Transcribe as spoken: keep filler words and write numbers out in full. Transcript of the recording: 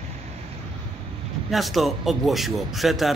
Miasto ogłosiło przetarg.